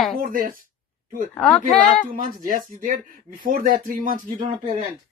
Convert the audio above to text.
Before this, you pay last 2 months. Yes, you did. Before that, 3 months, you don't pay rent.